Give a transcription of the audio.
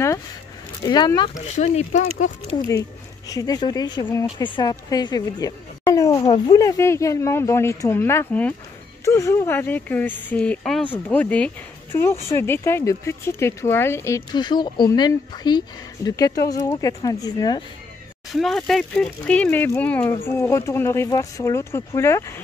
La marque, je n'ai pas encore trouvé. Je suis désolée, je vais vous montrer ça après, je vais vous dire. Alors, vous l'avez également dans les tons marron, toujours avec ces anses brodées, toujours ce détail de petite étoile et toujours au même prix de 14,99 €. Je ne me rappelle plus le prix, mais bon, vous retournerez voir sur l'autre couleur.